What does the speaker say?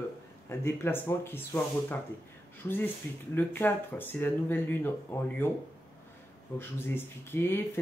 Un déplacement qui soit retardé. Je vous explique. Le 4, c'est la nouvelle lune en Lion. Donc je vous ai expliqué.